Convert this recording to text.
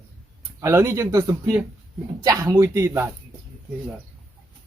ឥឡូវនេះយើងទៅសម្ភាសម្ចាស់មួយទៀតបាទនេះបាទ។